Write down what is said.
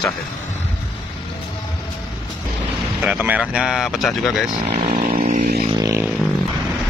Pecah ya. Ternyata merahnya pecah juga guys.